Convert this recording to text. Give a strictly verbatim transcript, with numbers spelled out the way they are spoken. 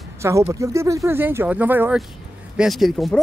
Essa roupa aqui eu dei pra ele de presente, ó, de Nova York. Pensa que ele comprou?